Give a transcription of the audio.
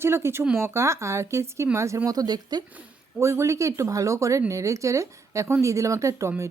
ছিল কিছু মকা আর কেচকি মাছের মতো দেখতে, ওইগুলিকে একটু ভালো করে নেড়ে চেড়ে এখন দিয়ে দিলাম একটা টমেটো।